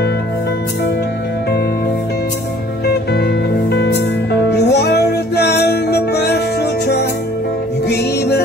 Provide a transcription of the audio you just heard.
You watered down the pastoral track. You gave.